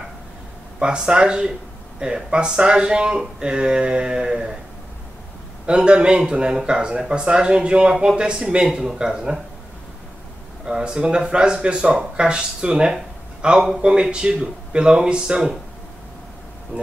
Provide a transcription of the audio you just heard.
Passagem, andamento, né, no caso, né? Passagem de um acontecimento, no caso, né? A segunda frase, pessoal, kashitsu, né? Algo cometido pela omissão, né?